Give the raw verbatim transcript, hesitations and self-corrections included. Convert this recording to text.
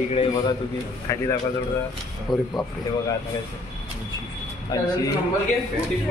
इकडे बघा तुम्ही, खाली दाखवा थोडं. अरे बापरे. हे बघा आता कसं ऐंशी.